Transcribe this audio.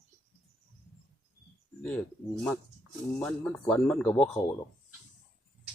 เลขมักมันฝันมันก็บ่เข้าดอก